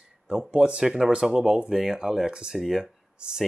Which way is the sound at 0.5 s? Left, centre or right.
Centre.